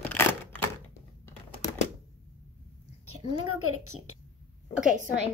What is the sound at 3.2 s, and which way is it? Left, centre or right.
Speech, right.